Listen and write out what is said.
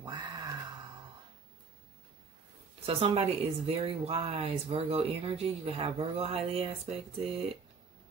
Wow. So somebody is very wise, Virgo energy. You could have Virgo highly aspected.